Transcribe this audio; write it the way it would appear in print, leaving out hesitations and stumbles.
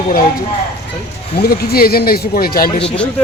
করা হয়েছে মূলত? কী কী এজেন্ডা ইস্যু করে চাইল্ডের উপরে? শিশুদের।